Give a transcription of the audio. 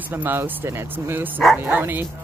The most, and it's Moose and Leonie.